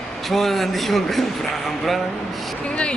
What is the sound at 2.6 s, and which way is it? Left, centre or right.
Speech, left.